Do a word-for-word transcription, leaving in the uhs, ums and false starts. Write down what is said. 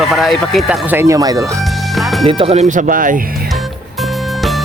Para ipakita ko sa inyo, mga idol. Dito kami sa bahay.